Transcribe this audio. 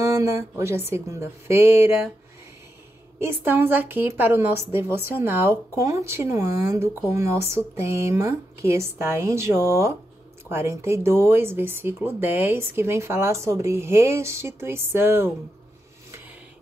Hoje é segunda-feira. Estamos aqui para o nosso devocional, continuando com o nosso tema que está em Jó 42, versículo 10, que vem falar sobre restituição.